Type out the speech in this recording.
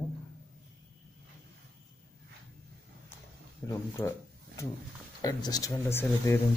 রুমটা একটু অ্যাডজাস্টমেন্টটা ছেড়ে দিয়ে রুম।